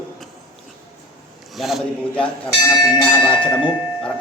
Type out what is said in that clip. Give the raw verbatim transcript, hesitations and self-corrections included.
గణపతి పూజ, కర్మణ పుణ్యాహవాచనము.